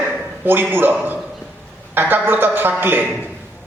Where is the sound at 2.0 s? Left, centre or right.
Right.